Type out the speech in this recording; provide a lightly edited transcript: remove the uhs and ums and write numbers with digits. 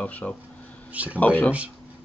So Sick Bears.